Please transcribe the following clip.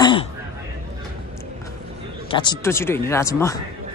क्या छिटो छिटो हिँडिरहेको छु म।